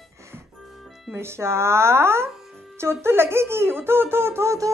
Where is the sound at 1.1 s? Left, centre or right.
Right.